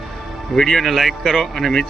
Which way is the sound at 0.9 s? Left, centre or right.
Centre.